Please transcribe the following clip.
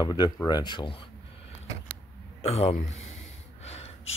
A differential.